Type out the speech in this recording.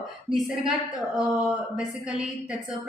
निसर्गात बेसिकली त्याचं.